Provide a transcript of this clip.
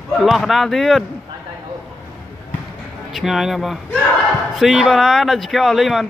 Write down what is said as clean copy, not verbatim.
លោះកដាលទៀតឆ្ងាយណាស់បាទស៊ីបាទណាដាច់ចកអលីបាន។